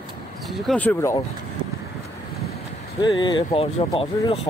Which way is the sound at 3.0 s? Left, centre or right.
Centre.